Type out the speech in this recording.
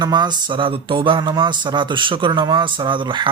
నమాజ్, సలాతుల్ తౌబా నమాజ్, సలాతుల్ Shukr నమాజ్, సలాతుల్.